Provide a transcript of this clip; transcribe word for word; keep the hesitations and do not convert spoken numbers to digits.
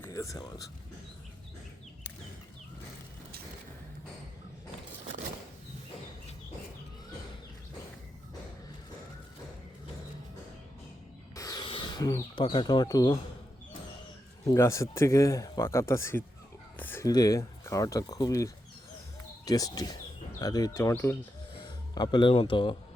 গেছে আমার। পাকা টমেটো গাছের থেকে পাকাটা ছিঁড়ে খাওয়াটা খুবই টেস্টি। আর এই টমেটো আপেলের মতো।